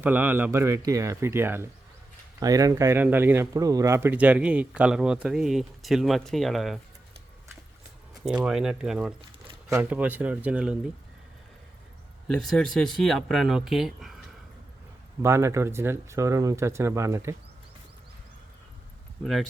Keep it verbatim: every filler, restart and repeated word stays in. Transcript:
లోపల రబ్బర్ పెట్టి ఫిట్ చేయాలి. ఐరన్కి ఐరన్ తగిలినప్పుడు రాపిడ్ జరిగి కలర్ పోతుంది, చిల్మచ్చి ఆడ ఏమో అయినట్టు కనబడుతుంది. Front position original ఉంది. లెఫ్ట్ సైడ్ చేసి apron okay, bonnet original, showroom నుంచి వచ్చిన బానటే. రైట్.